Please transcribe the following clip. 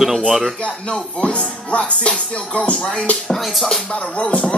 Coconut water. Got no voice. Rock City still ghost writing. I ain't talking about a Rolls Royce.